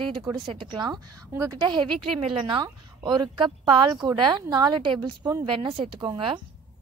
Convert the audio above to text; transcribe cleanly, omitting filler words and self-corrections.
இது கூட சேர்த்துக்கலாம். உங்ககிட்ட ஹெவி க்ரீம் இல்லைன்னா ஒரு கப் பால் கூட 4 டேபிள் ஸ்பூன் வெண்ணெய் சேர்த்துக்கோங்க.